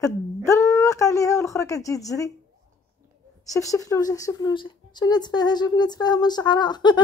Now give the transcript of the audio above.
كتدرق عليها والاخرى كتجي تجري. شوف شوف الوجه، شوف الوجه، شوف نتفاهه، شوف نتفاهه من شعرها.